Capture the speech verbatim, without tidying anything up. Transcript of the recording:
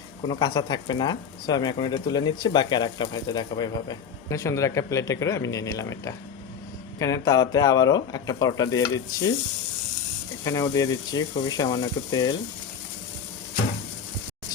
কোনো কাঁচা থাকবে না। সো আমি এখন এটা তুলে নিচ্ছি, বাকি আর একটা ভেজে দেখাবো এভাবে। সুন্দর একটা প্লেটে করে আমি নিয়ে নিলাম এটা। এখানে তাওয়াতে আবারও একটা পরোটা দিয়ে দিচ্ছি, এখানেও দিয়ে দিচ্ছি খুবই সামান্য একটু তেল।